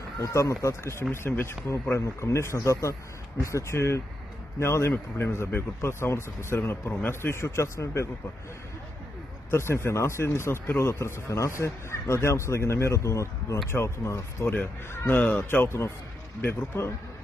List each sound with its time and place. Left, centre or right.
0.2 s speech: left
9.5 s speech: left
14.5 s speech: left